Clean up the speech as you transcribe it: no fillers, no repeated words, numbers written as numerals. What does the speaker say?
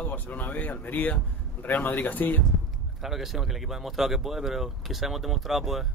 Barcelona B, Almería, Real Madrid Castilla. Claro que sí, aunque el equipo ha demostrado que puede, pero quizá hemos demostrado pues